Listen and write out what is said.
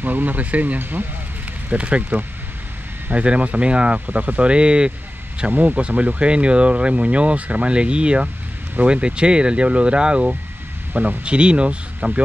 Con algunas reseñas, ¿no? Perfecto. Ahí tenemos también a JJ Oré, Chamuco, Samuel Eugenio, Eduardo Rey Muñoz, Germán Leguía, Rubén Techera, el Diablo Drago, bueno, Chirinos, campeón.